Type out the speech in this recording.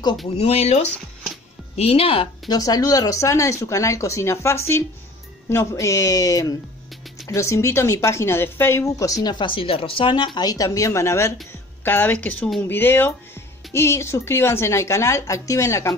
Buñuelos. Y nada, los saluda Rosana de su canal Cocina Fácil. Los invito a mi página de Facebook, Cocina Fácil de Rosana. Ahí también van a ver cada vez que subo un video. Y suscríbanse al canal, activen la campanita.